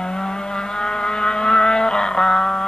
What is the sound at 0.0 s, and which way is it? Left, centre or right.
Vehicle, left.